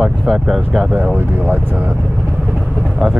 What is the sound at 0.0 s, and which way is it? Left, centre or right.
Speech, centre.